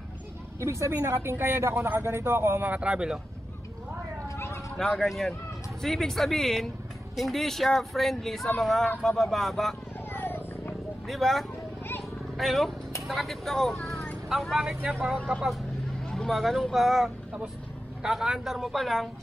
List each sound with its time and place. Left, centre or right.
0.6 s speech: right
2.7 s speech: centre
4.4 s cat: left
4.7 s speech: centre
10.1 s purr: left
11.1 s speech: centre
16.1 s speech: centre